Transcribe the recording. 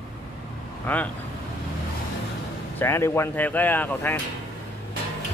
Đó. Sẽ đi quanh theo cái cầu thang.